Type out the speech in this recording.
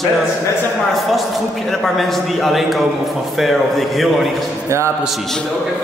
Met zeg maar het vaste groepje en een paar mensen die alleen komen of van ver of die ik heel lang niet gezien heb. Ja, precies.